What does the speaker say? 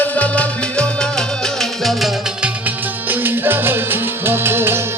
জ্বালা দিও না জ্বালা, উইরা হইছি ক্ষত।